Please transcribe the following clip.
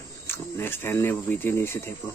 Next time ne bo video ni se thepo.